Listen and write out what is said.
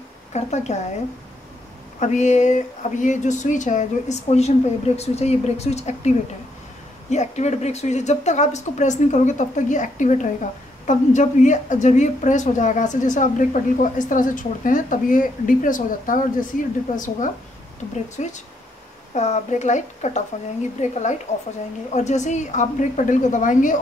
करता क्या है, अब ये जो स्विच है, जो इस पोजीशन पे ब्रेक स्विच है, ये brake switch activate है, ये activate break switch है। जब तक आप इसको प्रेस नहीं करोगे तब तक ये एक्टिवेट रहेगा। तब जब ये प्रेस हो जाएगा, ऐसे जैसे आप ब्रेक पेडल को इस तरह से छोड़ते हैं तब ये डिप्रेस हो जाता है, और जैसे ही डिप्रेस होगा तो brake light cut off हो जाएंगी, brake light of हो जाएंगी। और जैसे ही आप ब्रेक पेडल को दबाएंगे।